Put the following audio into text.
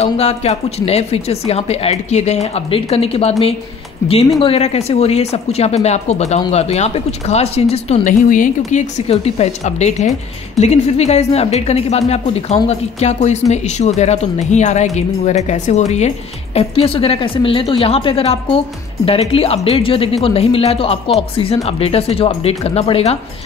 बताऊंगा क्या कुछ नए फीचर्स यहाँ पे ऐड किए गए हैं अपडेट करने के बाद में, गेमिंग वगैरह कैसे हो रही है, सब कुछ यहाँ पे मैं आपको बताऊंगा। तो यहाँ पे कुछ खास चेंजेस तो नहीं हुए हैं क्योंकि एक security patch update है, लेकिन फिर भी गाइस मैं अपडेट करने के बाद मैं आपको दिखाऊंगा कि क्या कोई इसमें इशू वगैरह तो नहीं आ रहा है, गेमिंग वगैरह कैसे हो रही है, FPS वगैरह कैसे मिल रहे हैं। तो यहाँ पे अगर आपको डायरेक्टली अपडेट जो है देखने को नहीं मिला है तो आपको ऑक्सीजन अपडेटर से जो अपडेट करना पड़ेगा।